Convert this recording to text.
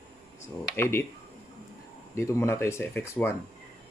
So, edit. Dito muna tayo sa FX1.